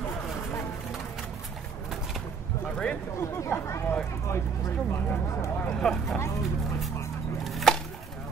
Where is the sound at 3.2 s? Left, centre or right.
Left.